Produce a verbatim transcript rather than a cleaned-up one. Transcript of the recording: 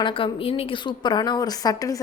வணக்கம். இன்றைக்கி சூப்பரான ஒரு சட்டுன்னு.